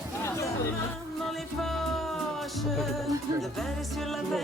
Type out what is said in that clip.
Les mains dans les poches, le verre sur la.